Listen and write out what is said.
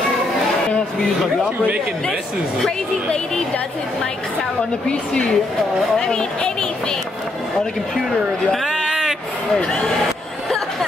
It has to be used by the operator. Making This crazy lady doesn't like sour. On the PC, I mean anything. On a computer, the Hey! Hey.